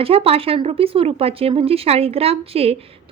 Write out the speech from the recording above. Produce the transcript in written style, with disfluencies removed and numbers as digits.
माझ्या पाषाणरूपी स्वरूपाचे म्हणजे शाळीग्रामचे.